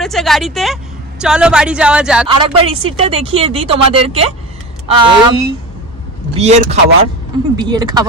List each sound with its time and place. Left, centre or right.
0.0 s speech: centre
2.2 s speech: centre